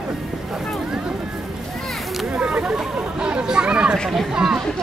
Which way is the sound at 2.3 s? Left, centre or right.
Right.